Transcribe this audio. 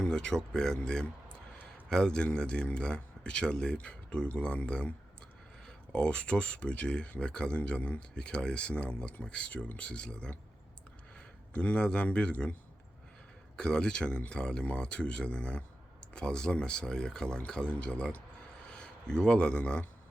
De çok beğendiğim, her dinlediğimde içerleyip duygulandığım Ağustos böceği ve karıncanın hikayesini anlatmak istiyorum sizlere. Günlerden bir gün kraliçenin talimatı üzerine fazla mesaiye kalan karıncalar yuvalarına